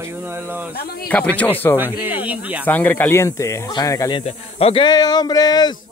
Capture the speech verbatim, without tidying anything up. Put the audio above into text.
Caprichoso. Sangre india. Sangre caliente, sangre caliente. Ok, hombres.